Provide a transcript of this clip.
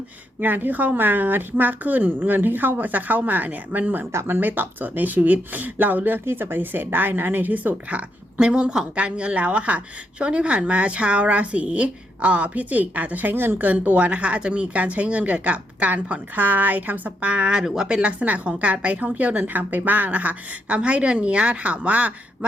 งานที่เข้ามาที่มากขึ้น เงินที่เข้าจะเข้ามาเนี่ยมันเหมือนกับมันไม่ตอบโจทย์ในชีวิต เราเลือกที่จะปฏิเสธได้นะในที่สุดค่ะ ในมุมของการเงินแล้วอะค่ะ ช่วงที่ผ่านมาชาวราศีพิจิกอาจจะใช้เงินเกินตัวนะคะ อาจจะมีการใช้เงินเกี่ยวกับการผ่อนคลายทำสปา หรือว่าเป็นลักษณะของการไปท่องเที่ยวเดินทางไปบ้างนะคะทำให้เดือนนี้ถามว่า